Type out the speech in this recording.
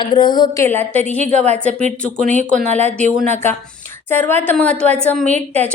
आग्रह केला तरीही गव्हाचं पीठ चुकूनही कोणाला देऊ नका. सर्वात महत्त्वाचं मीठ. त्याच्या.